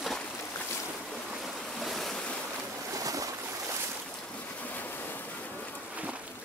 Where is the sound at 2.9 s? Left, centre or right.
Right.